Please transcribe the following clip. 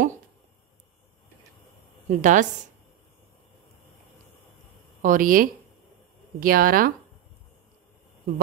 10 और ये 11।